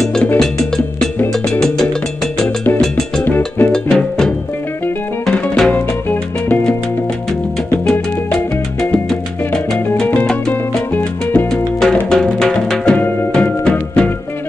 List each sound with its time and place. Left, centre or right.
0.0 s music: centre
1.5 s music: centre
3.3 s music: left
3.7 s music: centre
5.7 s music: left
8.9 s salsa music: centre
11.3 s music: centre